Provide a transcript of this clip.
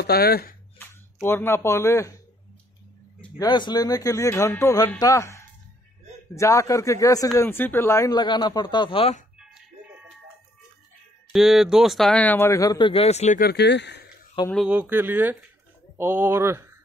है, वरना पहले गैस लेने के लिए घंटों घंटा जा करके गैस एजेंसी पे लाइन लगाना पड़ता था। ये दोस्त आए हैं हमारे घर पे गैस लेकर के हम लोगों के लिए, और।